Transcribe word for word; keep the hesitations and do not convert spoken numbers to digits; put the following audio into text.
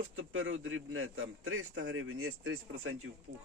Просто перо дрібне там триста гривень, є тридцять відсотків пуха.